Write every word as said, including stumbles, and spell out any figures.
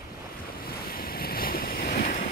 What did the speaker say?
(no speech)